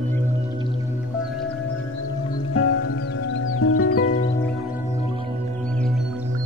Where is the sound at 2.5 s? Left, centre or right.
Left.